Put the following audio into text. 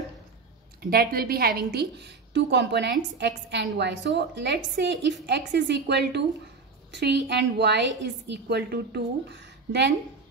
That will be having the two components x and y. So let's say if x is equal to 3 and y is equal to 2, then